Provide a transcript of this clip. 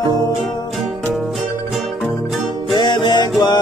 Que me